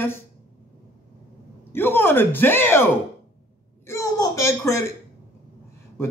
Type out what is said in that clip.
You're going to jail. You don't want that credit. But